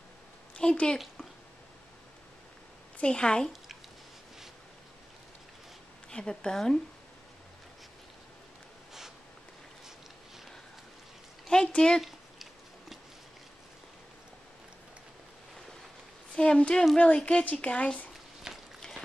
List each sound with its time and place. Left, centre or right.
0.6 s a woman's voice: centre
3.0 s speech: centre
6.0 s speech: centre
11.4 s speech: centre
16.3 s speech: centre
18.5 s a sound: centre